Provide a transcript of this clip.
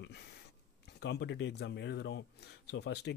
Competitive exam எழுதுகிறோம். So first.